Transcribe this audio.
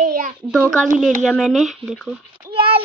दो का भी ले लिया मैंने, देखो।